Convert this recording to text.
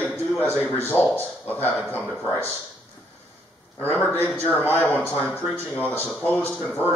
They do as a result of having come to Christ. I remember David Jeremiah one time preaching on the supposed conversion.